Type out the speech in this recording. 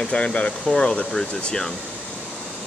I'm talking about a coral that broods its young.